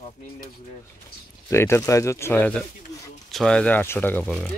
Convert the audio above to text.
তো এটার প্রাইস হচ্ছে 6800 টাকা পড়বে।